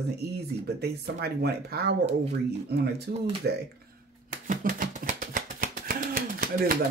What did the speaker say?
Easy, but somebody wanted power over you on a Tuesday. That is the